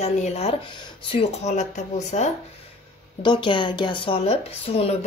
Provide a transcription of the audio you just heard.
Suyuq holatda bo'lsa, dokaga solib, suvini.